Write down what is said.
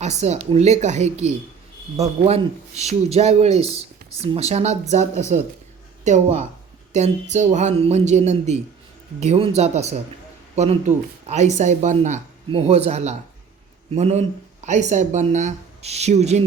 असा उल्लेख आहे की भगवान शिव ज्या वेळेस स्मशानात जात असत तेव्हा त्यांचं वाहन म्हणजे नंदी घेऊन जात असत. परंतु आईसाहेबांना मोह झाला, म्हणून आईसाहेबांना शिवजींनी.